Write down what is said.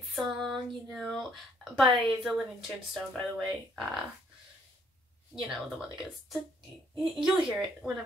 Song, you know, by The Living Tombstone, by the way. You know, the one that goes, you'll hear it whenever.